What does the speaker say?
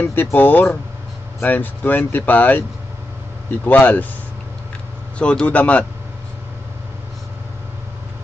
24 times 25 equals. So, do the math.